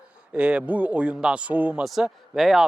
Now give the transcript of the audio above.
Bu oyundan soğuması veya